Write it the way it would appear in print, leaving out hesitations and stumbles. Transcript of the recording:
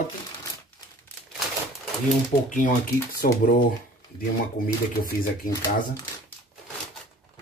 E um pouquinho aqui que sobrou de uma comida que eu fiz aqui em casa.